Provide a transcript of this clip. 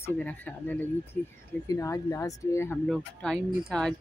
से मेरा ख्याल है लगी थी, लेकिन आज लास्ट डे हम लोग टाइम नहीं था आज।